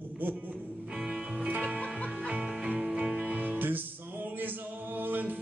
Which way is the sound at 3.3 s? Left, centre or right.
Right.